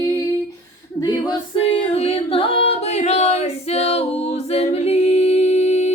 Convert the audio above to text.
Диво сили набирайся у землі.